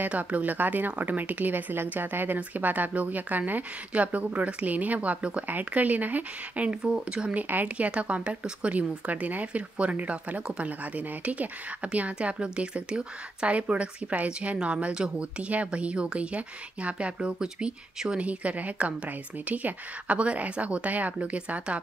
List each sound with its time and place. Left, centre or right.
0.0 s a woman's voice: right
6.6 s a woman's voice: right
7.3 s a woman's voice: right